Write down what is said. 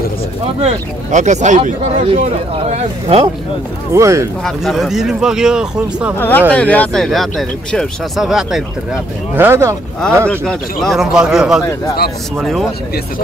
هاكا صاحبي. ها ويل هذه اللي باقي أخويا مصطفى. اعطيني اعطيني اعطيني مشى مشى صافي، اعطيني الدري اعطيني. هذا هذا باقي 6 مليون.